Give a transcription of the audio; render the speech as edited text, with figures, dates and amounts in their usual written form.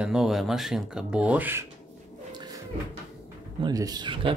Новая машинка Bosch. Ну, здесь шкаф.